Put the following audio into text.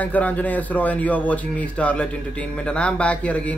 Anchor Anjaneya Roy and you are watching me Starlet Entertainment, and I am back here again.